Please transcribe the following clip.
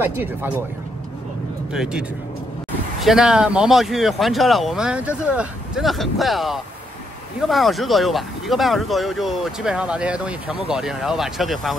把地址发给我一下。对，地址。现在毛毛去还车了，我们这次真的很快啊，1个半小时左右吧，1个半小时左右就基本上把这些东西全部搞定，然后把车给还回。